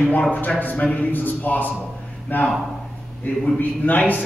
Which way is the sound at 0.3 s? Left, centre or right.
Left.